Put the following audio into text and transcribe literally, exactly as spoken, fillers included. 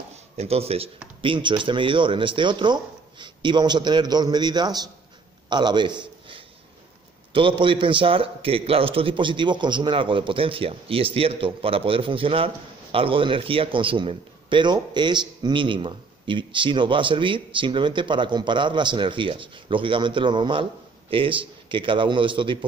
Entonces, pincho este medidor en este otro y vamos a tener dos medidas a la vez. Todos podéis pensar que, claro, estos dispositivos consumen algo de potencia, y es cierto, para poder funcionar algo de energía consumen, pero es mínima y sí nos va a servir simplemente para comparar las energías. Lógicamente, lo normal es que cada uno de estos dispositivos